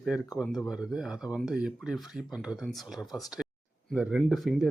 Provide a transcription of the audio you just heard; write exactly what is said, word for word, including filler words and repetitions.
பேருக்கு வந்து வருது. அதை வந்து எப்படி ஃப்ரீ பண்ணுறதுன்னு சொல்கிறேன். ஃபஸ்ட்டு இந்த ரெண்டு ஃபிங்கர்.